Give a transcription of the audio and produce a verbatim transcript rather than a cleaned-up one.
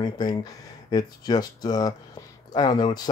Anything. It's just, uh, I don't know, it's